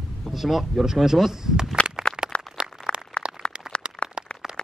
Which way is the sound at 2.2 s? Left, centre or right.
Centre.